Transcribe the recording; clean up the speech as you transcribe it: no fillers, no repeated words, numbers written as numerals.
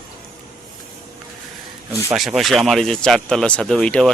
এবং পাশাপাশি আমার এই যে চারতলা ছাদে ওইটাও।